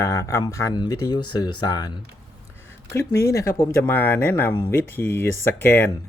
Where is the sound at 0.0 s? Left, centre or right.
Centre.